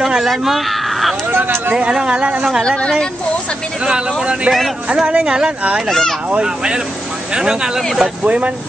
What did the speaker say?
Ano ngalan mo? Di, ano ngalan? Ano ngalan? Ano? Ano ngalan mo na? Di, ano yung ngalan? Ay, nagamaoy. Ano ngalan mo? Bad boy man.